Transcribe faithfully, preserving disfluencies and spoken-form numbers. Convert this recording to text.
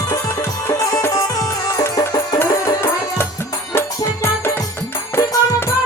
ভাইয়া।